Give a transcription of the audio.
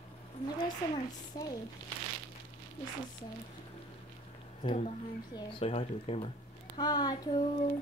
I'm gonna go somewhere safe. This is safe. Let's go behind here. Say hi to the camera. Hi to.